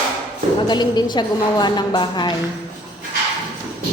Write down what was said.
Magaling din siya gumawa ng bahay.